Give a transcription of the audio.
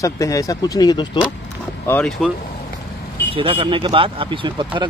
सकते हैं, ऐसा कुछ नहीं है दोस्तों। और इसको छेदा करने के बाद आप इसमें पत्थर रख।